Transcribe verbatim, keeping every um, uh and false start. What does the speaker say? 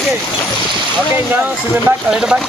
Okay, now swimming back, a little back.